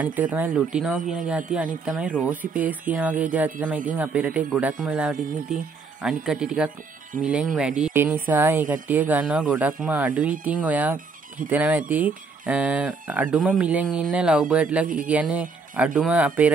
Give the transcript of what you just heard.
අනිත් එක තමයි ලුටිනෝ කියන ජාතිය, අනිත් තමයි රෝසි ෆේස් කියන වගේ ජාති තමයි ඉතින් අපේ රටේ ගොඩක්ම වෙලාවට ඉන්නේ. ඉතින් අනිත් කට්ටිය ටිකක් මිලෙන් වැඩි. ඒ නිසා ඒ කට්ටිය ගන්නවා ගොඩක්ම අඩුයි. ඉතින් ඔයා හිතනවා ඇති අඩුම මිලෙන් ඉන්න ලව් බර්ඩ්ලා කියන්නේ අඩුම අපේ.